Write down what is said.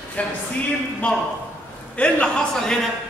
50 مرة. إيه اللي حصل هنا؟